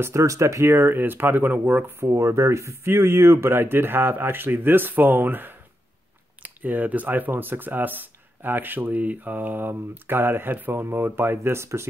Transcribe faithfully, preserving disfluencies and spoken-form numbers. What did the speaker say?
This third step here is probably gonna work for very few of you, but I did have actually this phone, uh, this iPhone six S, actually um, got out of headphone mode by this procedure.